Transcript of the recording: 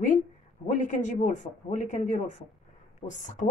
هو اللي كنجيبوه الفوق، هو اللي كنديرو الفوق، والسقوه.